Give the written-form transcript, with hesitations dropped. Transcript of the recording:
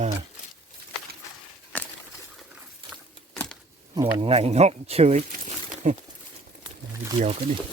ม่วนไงเนาะเฉย เดียวก็ดี